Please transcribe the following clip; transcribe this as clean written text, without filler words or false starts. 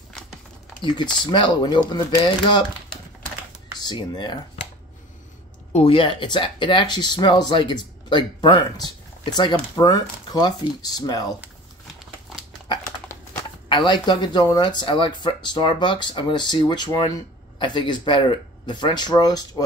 You could smell it when you open the bag up. See in there. Oh yeah, it actually smells like it's like burnt. It's like a burnt coffee smell. I like Dunkin' Donuts. I like Starbucks. I'm going to see which one I think is better, the French roast or